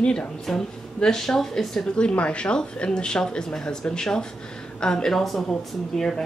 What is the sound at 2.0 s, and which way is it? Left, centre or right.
A woman's voice, left.